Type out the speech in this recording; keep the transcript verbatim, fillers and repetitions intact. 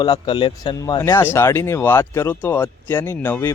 કલેક્શનમાં. અને આ સાડીની વાત કરું તો અત્યારની નવી.